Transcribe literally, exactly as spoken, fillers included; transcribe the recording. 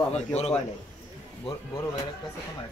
আমার কেউ কয় নাই। বড় ভাইয়ের কাছে তোমার।